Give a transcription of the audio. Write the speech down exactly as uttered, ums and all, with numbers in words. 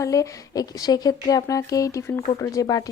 তাহলে সেক্ষেত্রে আপনাকে এই টিফিন কৌটোর যে বাটি।